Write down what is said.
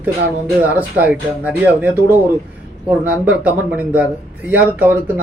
நான் வந்து அரெஸ்ட் ஆகிட்டேன். நிறையா நேற்று கூட ஒரு நண்பர் கமெண்ட் பண்ணியிருந்தார், செய்யாத தவறுக்கு.